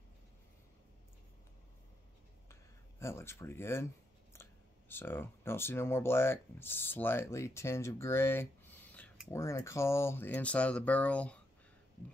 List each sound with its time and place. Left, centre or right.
3.0 s speech: centre